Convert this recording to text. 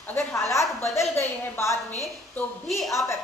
अगर हालात बदल गए हैं बाद में तो भी आप।